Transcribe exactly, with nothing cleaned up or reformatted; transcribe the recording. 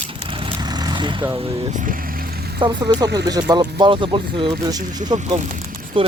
Ciekawy jestem. Sam sobie sąsiad bierze balo, balote bolty sobie bierze sześćdziesiąt, z.